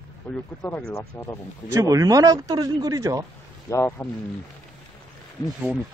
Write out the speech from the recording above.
이 끝자락을 낚시하다 보면 지금 얼마나 떨어진 거리죠? 약 한 25m.